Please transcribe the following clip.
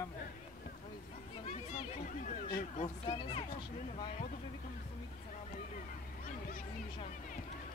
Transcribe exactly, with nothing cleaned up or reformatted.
Ами, да не питам колку играеш. Сега не се каже, не, не, вај, одобре, викам со Микица рамо игра. Има да ми Жанка.